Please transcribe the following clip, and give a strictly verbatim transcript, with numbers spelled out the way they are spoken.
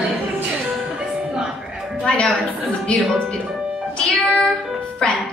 This can go on forever. I know, it's, it's beautiful, it's beautiful. Dear friend.